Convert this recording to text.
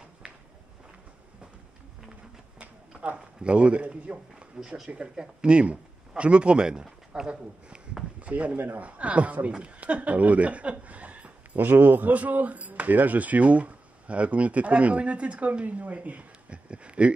Ah, Salute. Télévision. Vous cherchez quelqu'un? Nimu. Je me promène. Ah, d'accord. C'est Yann Ménard. Ah, salut. Salute. Bonjour. Bonjour. Et là, je suis où? À la communauté de communes. À la communauté de communes, oui. Et